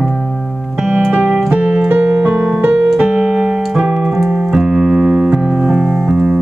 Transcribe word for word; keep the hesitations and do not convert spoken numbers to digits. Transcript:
(no speech)